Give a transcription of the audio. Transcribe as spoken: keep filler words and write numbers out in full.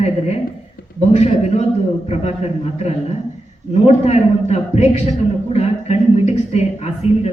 ಇದ್ರೆ ಬಹುಶಃ ವಿನೋದ್ ಪ್ರಭಾಕರ್ ಮಾತ್ರ ಅಲ್ಲ, ನೋಡ್ತಾ ಇರುವಂಥ ಪ್ರೇಕ್ಷಕನು ಕೂಡ ಕಣ್ಣು ಮಿಟುಕಿಸ್ದೆ ಆ ಸೀನ್ಗಳು.